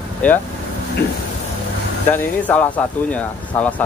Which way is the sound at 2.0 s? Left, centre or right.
Centre.